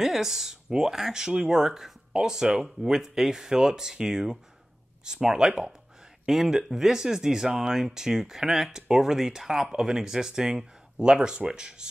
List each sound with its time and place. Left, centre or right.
0.0 s speech: centre